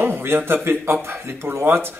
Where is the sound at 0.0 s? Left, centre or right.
Right.